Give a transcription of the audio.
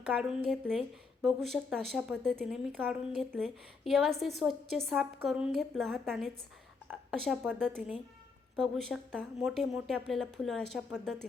काढून घेतले. बघू शकता अशा पद्धतीने मी काढून घेतले. व्यवस्थित स्वच्छ साफ करून घेतलं हातानेच अशा पद्धतीने. बघू शकता मोठे मोठे आपल्याला फुलं अशा पद्धतीने.